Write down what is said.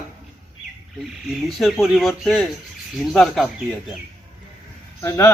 এই ইলিশের পরিবর্তে সিলভার কাপ দিয়ে দেন। না।